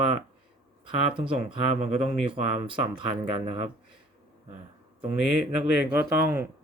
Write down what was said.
ภาพทั้งสองภาพมันก็ต้องมีความสัมพันธ์กันนะครับ ตรงนี้นักเรียนก็ต้อง